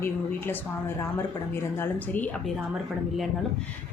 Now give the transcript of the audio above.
உங்கள் வீட்டில் சுவாமி ராமர் படம் இருந்தாலும் சரி, அப்படி ராமர் படம் இல்லைன்னாலும்.